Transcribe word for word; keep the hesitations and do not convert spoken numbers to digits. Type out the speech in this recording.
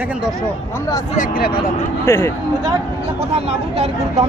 দেখেন দর্শক, আমরা আছি এক গিরা কাদাতে। তো যাক, এগুলা কথা না বলি, ডাইরেক্ট গরুর দাম।